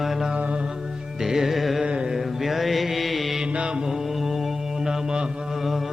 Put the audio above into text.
देव्यै नमो नमः।